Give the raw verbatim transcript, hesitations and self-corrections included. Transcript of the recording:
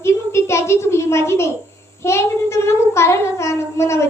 ती मग ती त्याची चुकली, माझी नाही. हे ऐकल्यानंतर मला खूप कारण असं मनामध्ये.